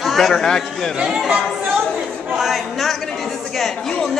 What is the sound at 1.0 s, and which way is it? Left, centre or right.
Speech, centre.